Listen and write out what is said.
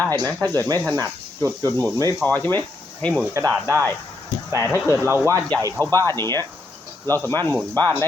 ได้นะ ถ้าเกิดไม่ถนัดจุดหมุนไม่พอใช่ไหมให้หมุนกระดาษได้ แต่ถ้าเกิดเราวาดใหญ่เท่าบ้านอย่างเงี้ย เราสามารถหมุนบ้านได้